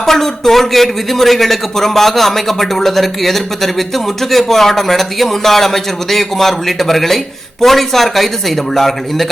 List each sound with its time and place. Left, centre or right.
0.0 s a man's voice: centre